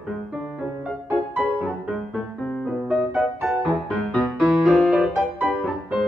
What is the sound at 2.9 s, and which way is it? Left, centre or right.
Music, centre.